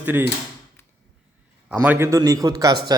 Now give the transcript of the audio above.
মিস্ত্রি, আমার কিন্তু নিখুঁত কাজ চাই।